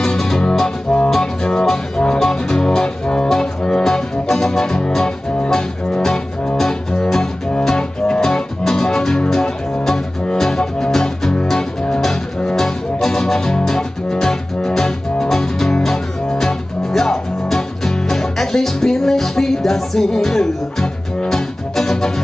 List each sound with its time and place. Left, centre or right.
0.0 s music: centre